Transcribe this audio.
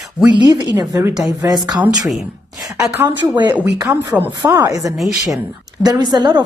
We live in a very diverse country, a country where we come from far as a nation. There is a lot of